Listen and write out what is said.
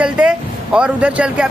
चलते और उधर चल के।